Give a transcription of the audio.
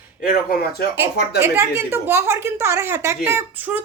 এরকম আছে, অফার দামে দিয়ে এটার কিন্তু দিব। বহর কিন্তু 2.5 হাত। একটা শুরু।